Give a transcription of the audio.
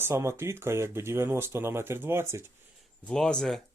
Сама клітка, якби 90 на 1,20 м, влазе.